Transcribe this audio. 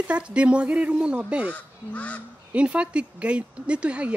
That ndĩ mwagĩrĩru mũno mbere. In fact, Ngai nĩ twĩhagia.